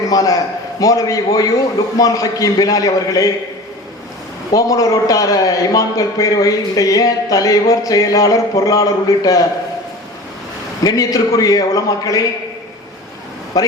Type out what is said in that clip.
மௌலவி ஓயு லுக்மான் ஹக்கீம் பிலாலி அவர்களே, ஓமலூர் வட்டார இமாம்கள் பேரவையினுடைய தலைவர், செயலாளர், பொருளாளர் உள்ளிட்ட கண்ணியத்திற்குரிய உலமாக்களை,